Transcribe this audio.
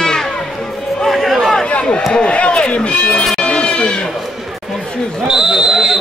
Все просто, всеми своими действиями он все сделал для того,